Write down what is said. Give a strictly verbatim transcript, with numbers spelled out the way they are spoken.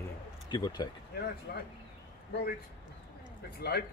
Give or take. Yeah, it's light. Well, it's it's light.